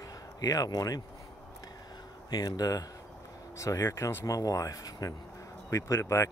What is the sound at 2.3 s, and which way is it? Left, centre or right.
Speech, left.